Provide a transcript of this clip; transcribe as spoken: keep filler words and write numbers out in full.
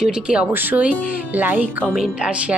ভিডিওটিকে অবশ্যই like, comment আর share.